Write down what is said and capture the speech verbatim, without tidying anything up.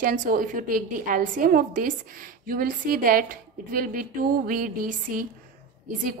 So if you take the L C M of this, you will see that it will be two V D C is equal.